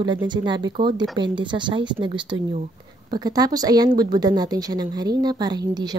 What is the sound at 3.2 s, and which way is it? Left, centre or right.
Speech, centre.